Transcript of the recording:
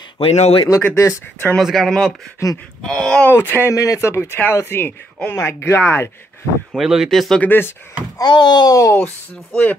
Wait, no, wait, look at this. Terminal's got him up. Oh, 10 minutes of brutality. Oh my god. Wait, look at this, look at this. Oh, flip.